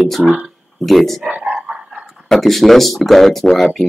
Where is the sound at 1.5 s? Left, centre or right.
Centre.